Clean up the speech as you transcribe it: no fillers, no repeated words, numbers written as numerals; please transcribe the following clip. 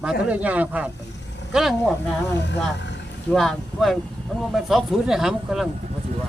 มาก็เลยย่างผ่านไปกำลังงวกหน้ามาว่าสิว่ามันบ่แม่น20นี่หำกำลังว่าสิว่า